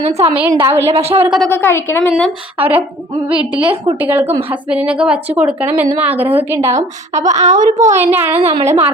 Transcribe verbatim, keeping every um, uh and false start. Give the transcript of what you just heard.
സമയം ഉണ്ടാവില്ല. പക്ഷെ അവർക്കതൊക്കെ കഴിക്കണമെന്നും അവരെ വീട്ടിൽ കുട്ടികൾക്കും ഹസ്ബൻഡിനൊക്കെ വച്ച് കൊടുക്കണമെന്നും ആഗ്രഹമൊക്കെ ഉണ്ടാവും. അപ്പോൾ ആ ഒരു പോയിന്റാണ് നമ്മൾ.